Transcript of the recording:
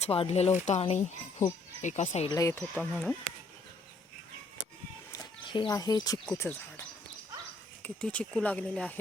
वाढलेलं होतं आणि खूप एका साईडला येत होतं म्हणून. हे आहे चिक्कूचं झाड. किती चिक्कू लागलेले आहेत.